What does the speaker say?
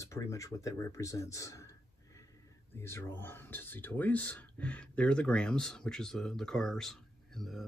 That's pretty much what that represents. These are all TootsieToys. They're the Grams, which is the cars and the